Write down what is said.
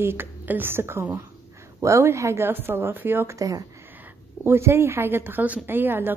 الاستقامة. وأول حاجة الصلاة في وقتها، وتاني حاجة التخلص من أي علاقة.